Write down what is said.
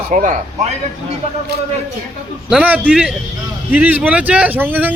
বাইরে 20 টাকা করে বেচছে। না না, 30 বলেছে সঙ্গে সঙ্গে।